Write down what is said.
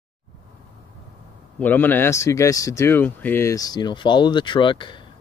What I'm going to ask you guys to do is, you know, follow the truck.